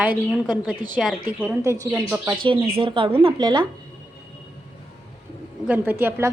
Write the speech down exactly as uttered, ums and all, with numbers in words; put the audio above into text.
पाय धुवून गणपतीची आरती करून त्यांची गणबाप्पाची नजर काढून आपल्याला गणपती आपला.